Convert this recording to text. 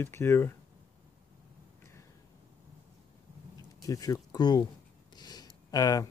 Heatgear keeps you cool.